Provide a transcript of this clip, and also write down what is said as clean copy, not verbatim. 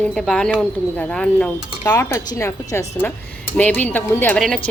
తింటే బాగానే ఉంటుంది కదా అన్న థాట్ వచ్చి నాకు చేస్తున్నా. మేబీ ఇంతకుముందు ఎవరైనా.